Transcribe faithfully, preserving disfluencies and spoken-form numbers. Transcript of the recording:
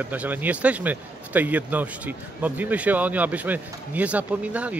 Jedność, ale nie jesteśmy w tej jedności. Modlimy się o nią, abyśmy nie zapominali.